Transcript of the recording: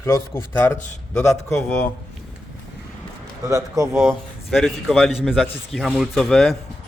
Klocków tarcz. Dodatkowo zweryfikowaliśmy zaciski hamulcowe.